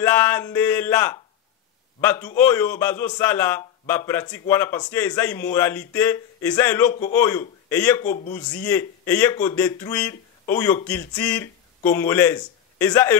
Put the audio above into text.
Landela bato oyo bazosala bapratique wana, parce que eza immoralité, eza eloko oyo eye kobousiller, eye kodétruire oyo culture congolaise eza.